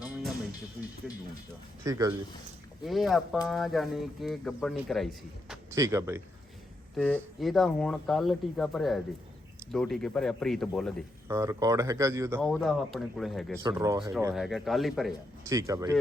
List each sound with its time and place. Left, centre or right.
1.8 s speech: centre
2.8 s speech: centre
5.7 s speech: centre
6.9 s speech: centre
11.3 s speech: centre
12.4 s speech: centre
13.6 s speech: centre
14.4 s speech: centre
15.4 s speech: centre